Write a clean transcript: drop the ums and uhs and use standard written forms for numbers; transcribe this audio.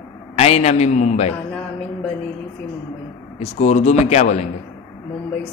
आइना मिन मुंबई। अना मिन बनीली फी मुंबई। इसको उर्दू में क्या बोलेंगे? मुंबई।